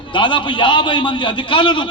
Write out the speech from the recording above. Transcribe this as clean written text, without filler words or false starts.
దాదాపు 50 మంది అధికారులను.